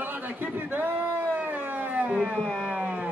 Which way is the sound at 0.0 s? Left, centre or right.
Right.